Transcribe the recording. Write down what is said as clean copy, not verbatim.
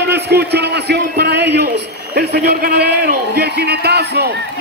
No escucho la ovación para ellos. El señor ganadero y el jinetazo.